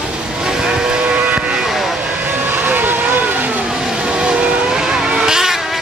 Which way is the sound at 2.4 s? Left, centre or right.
Right.